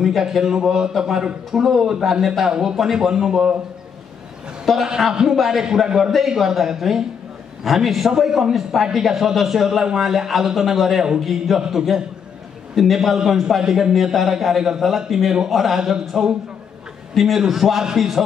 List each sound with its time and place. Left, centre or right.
0.0 s a man's voice: centre
0.4 s a man's voice: centre
4.7 s a man's voice: centre
5.3 s a man's voice: centre